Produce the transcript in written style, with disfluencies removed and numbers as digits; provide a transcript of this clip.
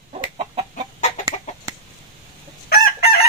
(no speech)